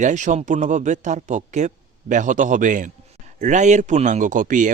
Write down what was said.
রায় সম্পূর্ণভাবে তার পক্ষে ব্যাহত হবে। রায়ের পূর্ণাঙ্গ কপি।